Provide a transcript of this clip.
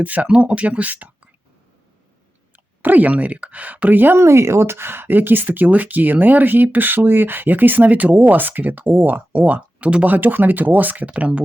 Ну, от якось так. Приємний рік. Приємний, от якісь такі легкі енергії пішли, якийсь навіть розквіт. О, тут в багатьох навіть розквіт прям.